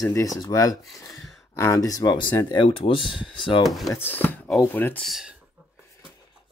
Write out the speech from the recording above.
In this as well, and this is what was sent out to us. So let's open it.